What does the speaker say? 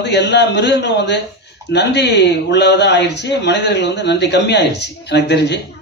எல்லா மிருகங்களும் வந்து நன்றி உள்ளதாக ஆயிடுச்சு, மனிதர்கள் வந்து நன்றி கம்மியாயிடுச்சு எனக்கு தெரிஞ்சு.